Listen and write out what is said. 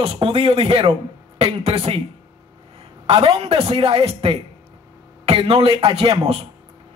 Los judíos dijeron entre sí: ¿a dónde se irá este que no le hallemos?